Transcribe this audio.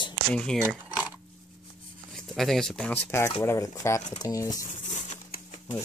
In here. I think it's a bouncy pack or whatever the crap the thing is. What